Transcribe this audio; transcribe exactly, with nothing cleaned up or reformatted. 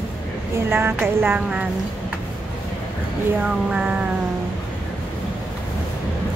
Yun lang ang kailangan. Yung uh,